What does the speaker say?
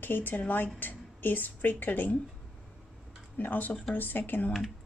The light is flickering, and also for the second one.